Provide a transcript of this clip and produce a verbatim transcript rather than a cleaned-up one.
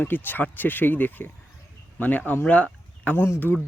কি ছাড়ছে সেই দেখে। মানে আমরা এমন দূর।